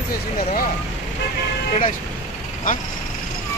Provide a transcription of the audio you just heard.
చేసిండారు.